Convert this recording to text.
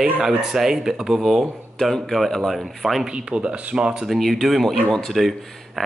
I would say, but above all, don't go it alone. Find people that are smarter than you, doing what you want to do.